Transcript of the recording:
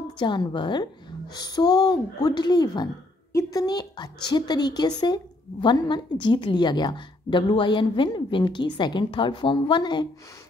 जानवर सो goodly one, इतने अच्छे तरीके से, वन मन जीत लिया गया। WIN win, win की second third form one है।